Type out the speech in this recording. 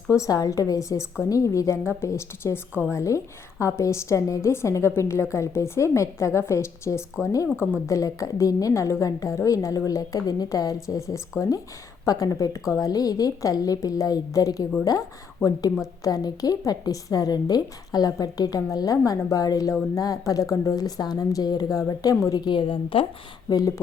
Salt వేసేసుకొని ఈ విధంగా పేస్ట్ చేసుకోవాలి. ఆ పేస్ట్ అనేది శనగపిండిలో కలిపేసి మెత్తగా పేస్ట్ చేసుకొని ఒక ముద్ద లెక్క, దీన్ని నలుగు అంటారు. ఈ నలుగు లెక్క దీన్ని తయారు చేసేసుకొని పక్కన పెట్టుకోవాలి. ఇది తల్లి పిల్ల ఇద్దరికి కూడా ఒంటి మొత్తానికి పట్టిస్తారండి. అలా పట్టడం వల్ల మన బాడీలో ఉన్న 11 రోజులు స్నానం చేయరు కాబట్టి మురికి అదంతా వెళ్ళిపో.